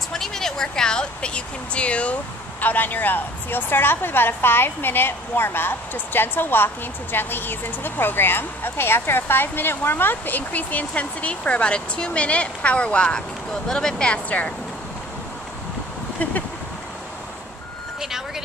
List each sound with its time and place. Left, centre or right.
0.1 s a sound: centre
2.6 s a woman's voice: left
18.0 s speech: centre